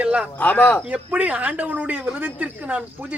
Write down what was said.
ஆமா. எப்படி ஆண்டவனுடைய விரதத்திற்கு நான் பூஜை.